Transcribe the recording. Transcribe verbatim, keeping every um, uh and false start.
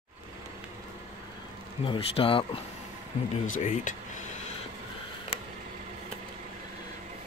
Another stop. It is eight.